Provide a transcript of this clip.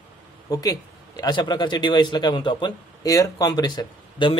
Okay, अशा प्रकारच्या डिव्हाइसला काय म्हणतो आपण? Air compressor. The.